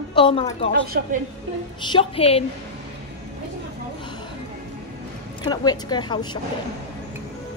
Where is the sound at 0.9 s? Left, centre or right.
Right.